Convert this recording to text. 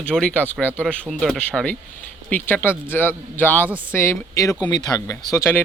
জরি কাজ করে, এতটা সুন্দর একটা শাড়ি। পিকচারটা যা আছে সেম এরকমই থাকবে। সো চাইলে।